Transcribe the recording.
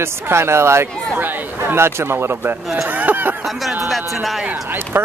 Just kind of like nudge him a little bit. I'm going to do that tonight.